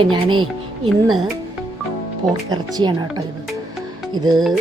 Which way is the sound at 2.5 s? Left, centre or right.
Centre.